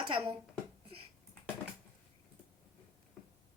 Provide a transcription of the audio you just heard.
A czemu?